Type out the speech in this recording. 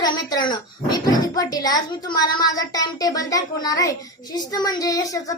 मित्रांनो, मी प्रदीप पाटील. आज मी तुम्हाला माझा टाइम टेबल दाखवणार आहे. शिस्त म्हणजे यशाचा.